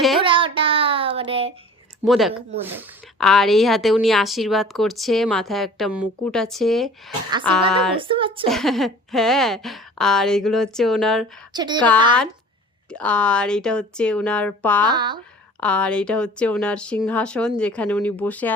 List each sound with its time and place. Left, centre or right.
0.2 s a sound: centre
2.0 s a woman's voice: centre
7.1 s speech: centre
7.7 s a woman's voice: centre
7.9 s speech: centre
8.4 s a woman's voice: centre
11.5 s speech: centre
12.9 s a woman's voice: centre
14.8 s speech: centre
15.6 s a woman's voice: centre